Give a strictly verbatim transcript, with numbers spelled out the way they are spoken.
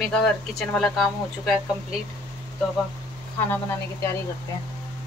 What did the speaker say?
का किचन वाला काम हो चुका है कंप्लीट, तो अब आप खाना बनाने की तैयारी करते हैं।